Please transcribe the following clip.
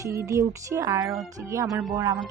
সিঁড়ি দিয়ে উঠছি, আর হচ্ছে গিয়ে আমার বর আমাকে।